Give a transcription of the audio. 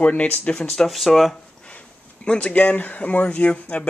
Coordinates different stuff. So once again, a more review.